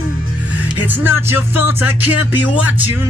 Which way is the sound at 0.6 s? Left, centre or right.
Centre.